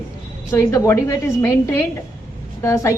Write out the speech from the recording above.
So if the body weight is maintained, the